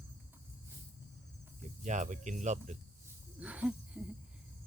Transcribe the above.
เก็บหญ้าไปกินรอบดึก